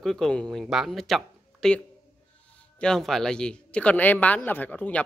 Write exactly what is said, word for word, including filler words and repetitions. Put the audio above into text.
Cuối cùng mình bán nó chậm, tiếc, chứ không phải là gì. Chứ còn em bán là phải có thu nhập.